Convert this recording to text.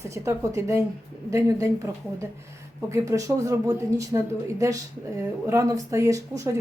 І так от і день у день проходить. Поки прийшов з роботи, ніч ідеш, рано встаєш, кушать.